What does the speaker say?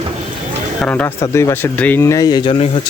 কারণ রাস্তার দুই পাশে ড্রেন নাই, এই জন্যই হচ্ছে।